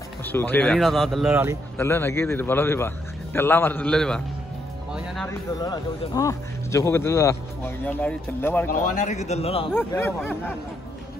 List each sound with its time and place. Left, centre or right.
0.2 s speech: centre
1.8 s speech: centre
5.6 s speech: centre
8.6 s a man's voice: left
9.7 s speech: centre